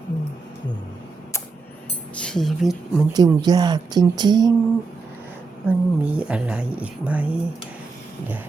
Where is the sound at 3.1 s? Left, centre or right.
Centre.